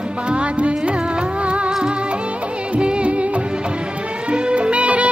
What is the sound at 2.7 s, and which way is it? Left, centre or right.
Music of bollywood, right.